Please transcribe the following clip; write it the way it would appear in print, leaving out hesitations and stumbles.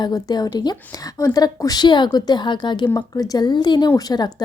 ಆಗುತ್ತೆ, ಅವರಿಗೆ ಒಂಥರ ಖುಷಿ ಆಗುತ್ತೆ. ಹಾಗಾಗಿ ಮಕ್ಕಳು ಜಲ್ದಿನೇ ಹುಷಾರಾಗ್ತಾರೆ.